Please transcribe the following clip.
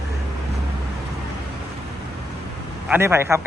อันนี้ไผครับ